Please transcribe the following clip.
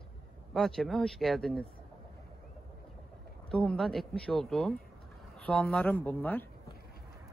Bahçeme hoş geldiniz. Tohumdan ekmiş olduğum soğanlarım bunlar.